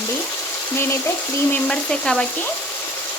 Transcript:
నేనైతే 3 మెంబర్సే కాబట్టి.